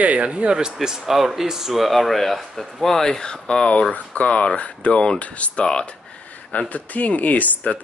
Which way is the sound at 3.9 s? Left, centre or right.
Left.